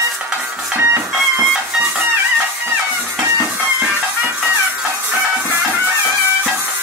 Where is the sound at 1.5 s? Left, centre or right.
Centre.